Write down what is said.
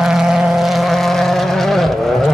(no speech)